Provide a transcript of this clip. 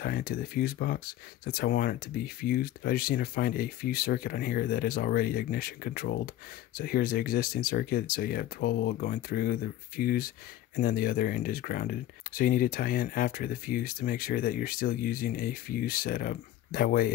Tie into the fuse box since I want it to be fused. So I just need to find a fuse circuit on here that is already ignition controlled. So here's the existing circuit. So you have 12 volt going through the fuse, and then the other end is grounded. So you need to tie in after the fuse to make sure that you're still using a fuse setup. That way,